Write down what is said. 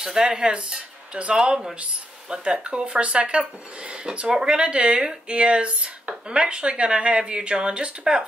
So that has dissolved. We'll just let that cool for a second. So what we're going to do is, I'm actually going to have you, John, just about